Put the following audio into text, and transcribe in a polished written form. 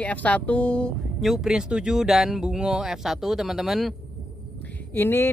F1, New Prince 7 dan Bungo F1 teman-teman. Ini